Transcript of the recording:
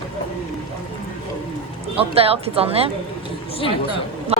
어때요, 기자님? 맛있어요.